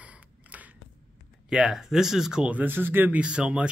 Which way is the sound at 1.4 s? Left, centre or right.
Centre.